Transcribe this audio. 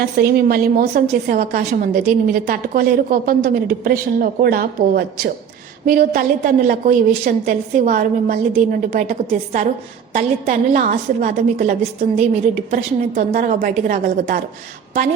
స్త్రీ మిమ్మల్ని మోసం చేసే అవకాశం ఉంది. దీన్ని మీరు తట్టుకోలేరు. కోపంతో మీరు డిప్రెషన్లో కూడా పోవచ్చు. మీరు తల్లిదండ్రులకు ఈ విషయం తెలిసి వారు మిమ్మల్ని దీని నుండి బయటకు తీస్తారు. తల్లిదండ్రుల ఆశీర్వాదం మీకు లభిస్తుంది. మీరు డిప్రెషన్ నుండి తొందరగా బయటికి రాగలుగుతారు. పని.